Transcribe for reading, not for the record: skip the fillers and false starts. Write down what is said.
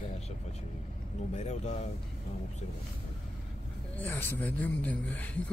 Așa face, nu mereu, dar am observat. Ia să vedem din vehicul.